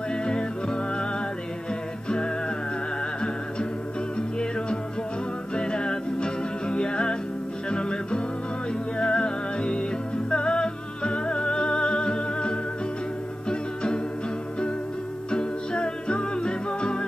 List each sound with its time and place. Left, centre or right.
0.1 s music: left
2.0 s music: left
5.6 s music: left
15.3 s music: left